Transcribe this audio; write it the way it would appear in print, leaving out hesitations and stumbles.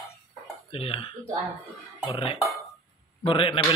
Itu dia. Itu air. Borre. Borre na.